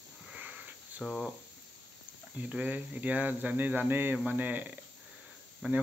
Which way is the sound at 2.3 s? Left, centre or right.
Right.